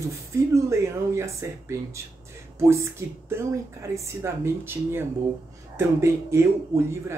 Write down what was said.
O filho do leão e a serpente, pois que tão encarecidamente me amou, também eu o